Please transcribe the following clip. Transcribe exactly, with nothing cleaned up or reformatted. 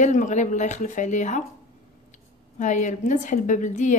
المغرب الله يخلف عليها. ها هي البنات حلبة بلديه.